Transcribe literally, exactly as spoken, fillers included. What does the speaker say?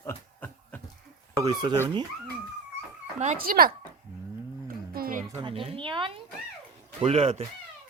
하고 있어, 재훈이? 마지막. 음, 이제 완성이네. 받으면 돌려야 돼.